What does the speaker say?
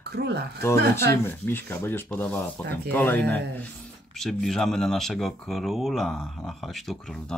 Króla. To lecimy. Miśka, będziesz podawała potem Tak kolejne. jest. Przybliżamy na naszego króla. No chodź tu, król.